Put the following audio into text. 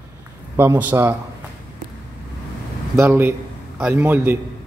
Vamos a darle al molde.